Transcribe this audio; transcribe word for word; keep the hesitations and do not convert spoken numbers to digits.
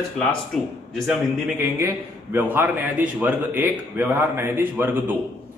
Class two, जिसे हम हिंदी में कहेंगे व्यवहार न्यायाधीश वर्ग एक, व्यवहार न्यायाधीश वर्ग दो।